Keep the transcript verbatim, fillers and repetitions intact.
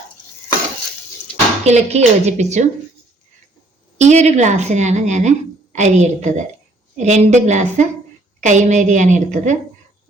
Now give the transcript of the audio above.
ഇളക്കി യോജിപ്പിച്ചു. ഈ ഒരു ഗ്ലാസ്സിനാണ് ഞാൻ അരിയെടുത്തത്. രണ്ട് ഗ്ലാസ് കൈമരിയാണ് എടുത്തത്.